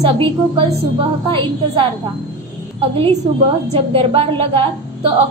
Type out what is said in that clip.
सभी को कल सुबह का इंतजार था। अगली सुबह जब दरबार लगा तो।